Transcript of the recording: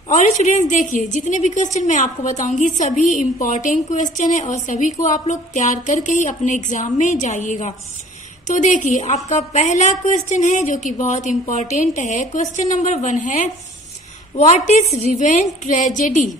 और स्टूडेंट्स देखिए, जितने भी क्वेश्चन मैं आपको बताऊंगी सभी इंपॉर्टेंट क्वेश्चन है और सभी को आप लोग तैयार करके ही अपने एग्जाम में जाइएगा। तो देखिए, आपका पहला क्वेश्चन है जो कि बहुत इंपॉर्टेंट है। क्वेश्चन नंबर 1 है, what is revenge tragedy?